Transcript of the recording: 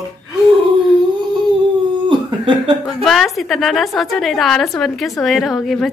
बस इतना ना सोचो, नहीं तो आलस बन के सोए रहोगे।